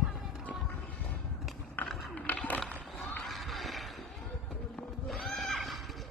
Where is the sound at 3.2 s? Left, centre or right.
Centre.